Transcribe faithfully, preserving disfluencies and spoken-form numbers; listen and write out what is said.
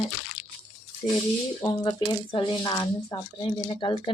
சரி, உங்கள் பேர் சொல்லி நானும் சாப்பிட்றேன். இது என்ன கல்கண்டு.